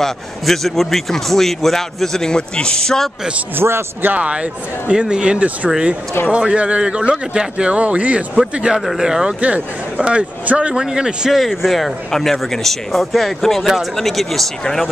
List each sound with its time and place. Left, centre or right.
0.0 s a man's voice: centre
3.5 s a man's voice: right
4.0 s speech: right
4.3 s a man's voice: right
9.4 s a man's voice: right
10.8 s a man's voice: centre
11.3 s speech: centre